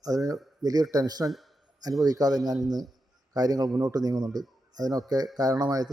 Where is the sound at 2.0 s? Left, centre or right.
Right.